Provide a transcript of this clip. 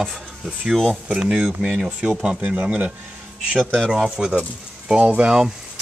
Off the fuel, put a new manual fuel pump in, but I'm going to shut that off with a ball valve.